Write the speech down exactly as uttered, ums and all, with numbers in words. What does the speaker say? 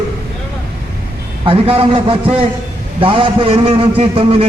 అధికారంలోకి వచ్చి దాదాపు ఎనిమిది నుంచి తొమ్మిది.